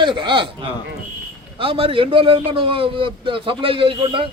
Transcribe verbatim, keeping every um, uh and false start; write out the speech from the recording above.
కదా. ఆ, మరి ఎన్ని రోజులు మనం సప్లై చేయకుండా?